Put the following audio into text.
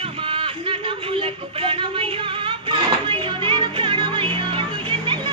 మా అన్నదమ్ములకు ప్రాణమయ్యో ప్రాణమయ్యో నేను ప్రాణమయ్యో.